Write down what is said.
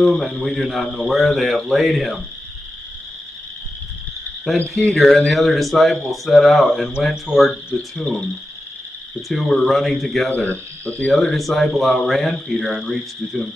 And we do not know where they have laid him. Then Peter and the other disciple set out and went toward the tomb. The two were running together, but the other disciple outran Peter and reached the tomb.